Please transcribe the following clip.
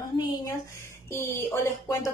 Niños, y o les cuento.